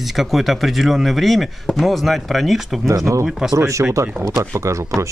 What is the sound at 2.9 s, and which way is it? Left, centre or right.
Speech, right.